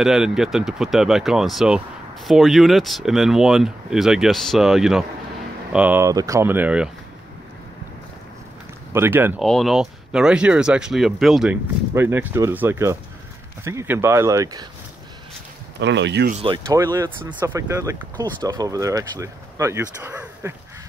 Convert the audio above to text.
Ed and get them to put that back on. So 4 units, and then 1 is, I guess, the common area. But again, all in all, now right here is actually a building. Right next to it is like a, I think you can buy like, I don't know, used like toilets and stuff like that. Like cool stuff over there, actually. Not used toilets.